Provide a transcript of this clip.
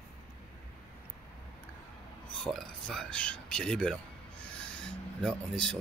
Oh la vache. Puis elle est belle, hein. Là, on est sur